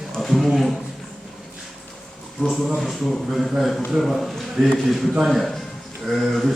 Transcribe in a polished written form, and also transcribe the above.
А тому просто-напросто виникає потреба деякі питання.